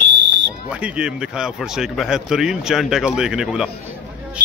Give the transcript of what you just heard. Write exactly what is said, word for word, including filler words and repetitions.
और वही गेम दिखाया फिर से, एक बेहतरीन चैन टैकल देखने को मिला।